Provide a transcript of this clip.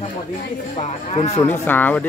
ทั้งหมดนี้ 20 บาท คุณสุนิสาสวัสดี